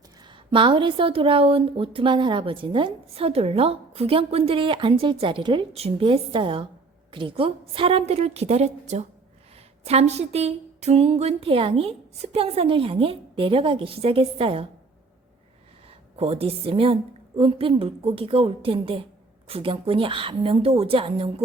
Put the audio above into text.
마을에서 돌아온 오트만 할아버지는 서둘러 구경꾼들이 앉을 자리를 준비했어요. 그리고 사람들을 기다렸죠. 잠시 뒤 둥근 태양이 수평선을 향해 내려가기 시작했어요. 곧 있으면 은빛 물고기가 올 텐데 구경꾼이 한 명도 오지 않는군.